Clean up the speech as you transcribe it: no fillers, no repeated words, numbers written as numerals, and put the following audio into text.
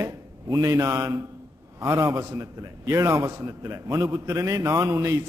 உன்னை நான் 6ஆம் வசனத்துல 7ஆம் வசனத்துல, மனுபுத்திரனே நான் உன்னை